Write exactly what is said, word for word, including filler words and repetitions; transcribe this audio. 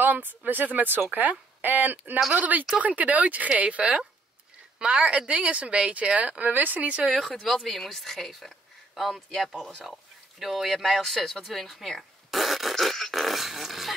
Want we zitten met Sok, hè? En nou wilden we je toch een cadeautje geven. Maar het ding is een beetje, we wisten niet zo heel goed wat we je moesten geven. Want jij hebt alles al. Ik bedoel, je hebt mij als zus, wat wil je nog meer?